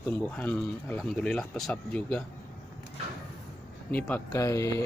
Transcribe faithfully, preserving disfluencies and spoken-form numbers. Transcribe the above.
Tumbuhan alhamdulillah pesat juga. Ini pakai.